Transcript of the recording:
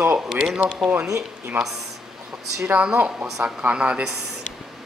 上の方にいます。こちらのお魚です。